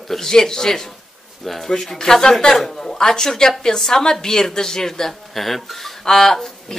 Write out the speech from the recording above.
Жер. Да. Қазақтар Ачурдяп пен Сама берді жерді. А.